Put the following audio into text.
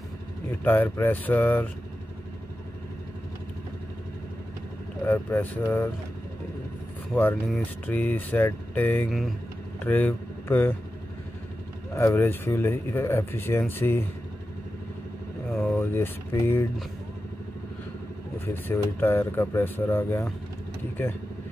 ये tyre pressure, warning history, setting, trip, average fuel efficiency और ये स्पीड, ये फिर से वही टायर का प्रेशर आ गया, ठीक है।